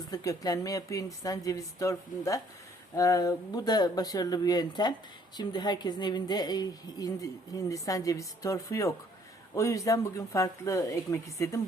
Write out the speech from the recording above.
Hızlı köklenme yapıyor Hindistan cevizi torfunda. Bu da başarılı bir yöntem. Şimdi herkesin evinde Hindistan cevizi torfu yok. O yüzden bugün farklı ekmek istedim.